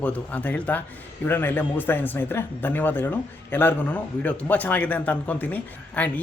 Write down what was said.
ಅಂತ ಹೇಳ್ತಾ ಈ ವಿಡಿಯೋನ ಇಲ್ಲೇ ಮುಗಿಸ್ತಾ ಇದ್ದೀನಿ ಸ್ನೇಹಿತರೆ. ಧನ್ಯವಾದಗಳು ಎಲ್ಲರಿಗೂ. ವಿಡಿಯೋ ತುಂಬ ಚೆನ್ನಾಗಿದೆ ಅಂತ ಅಂದ್ಕೊತೀನಿ. ಆ್ಯಂಡ್.